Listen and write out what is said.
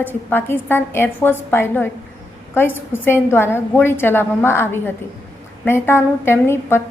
પછી Pakistan air force pilot Qais Hussain દ્વારા ગોળી ચલાવવામાં આવી હતી. મહેતાનું તેમની પત્ની.